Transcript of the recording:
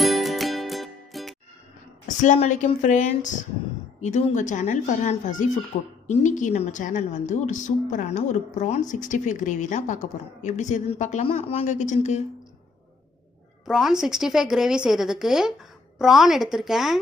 அஸ்ஸலாமு அலைக்கும் ஃப்ரெண்ட்ஸ், இது உங்கள் channel Farhan Fasi food court. இன்றைக்கி நம்ம சேனல் வந்து ஒரு சூப்பரான ஒரு ப்ரான் 65 கிரேவி தான் பார்க்க போகிறோம். எப்படி செய்யுதுன்னு பார்க்கலாமா? வாங்க கிச்சனுக்கு. ப்ரான் 65 கிரேவி செய்கிறதுக்கு ப்ரான் எடுத்திருக்கேன்.